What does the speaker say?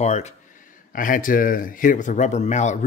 Part. I had to hit it with a rubber mallet.